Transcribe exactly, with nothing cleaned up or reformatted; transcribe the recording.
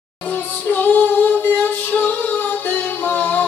Blagoslovi așa de mare.